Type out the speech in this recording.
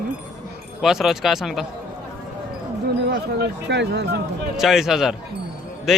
वासराज काय सांगता? दोन्ही वासराला 40,000 सांगतो. 40,000.